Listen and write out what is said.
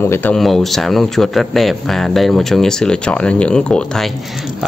Một cái tông màu xám lông chuột rất đẹp và đây là một trong những sự lựa chọn cho những cổ tay.